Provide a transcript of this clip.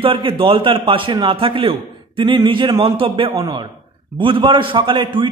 বিতর্কে দল তার পাশে না থাকলেও তিনি নিজের মন্তব্যে অনড়। বুধবার সকালে টুইট।